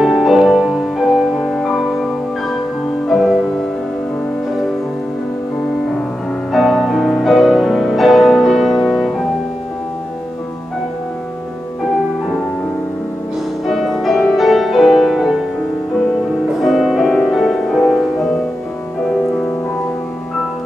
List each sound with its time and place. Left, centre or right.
0.0 s music: centre
3.1 s music: centre
6.5 s music: centre
13.7 s music: centre
16.6 s music: centre